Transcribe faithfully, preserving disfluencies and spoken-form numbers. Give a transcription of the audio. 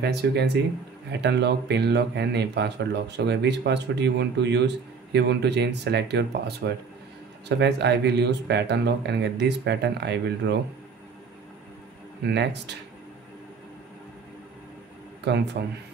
As you can see, pattern lock, pin lock and name password lock. So which password you want to use, you want to change, select your password. So friends, I will use pattern lock and get this pattern I will draw. Next, confirm.